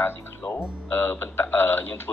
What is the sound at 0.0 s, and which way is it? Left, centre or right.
Speech, left.